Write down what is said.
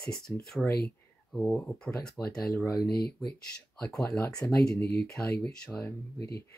System 3 or products by Daler-Rowney, which I quite like. So made in the UK, which I'm really